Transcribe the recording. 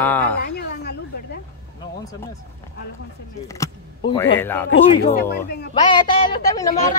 Al año dan a luz, ¿verdad? No, 11 meses. A los 11 meses. Uy, qué chivo. Vaya, este es usted, no me.